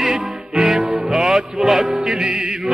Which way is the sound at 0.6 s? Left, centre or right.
Centre.